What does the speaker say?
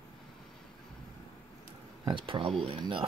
That's probably enough.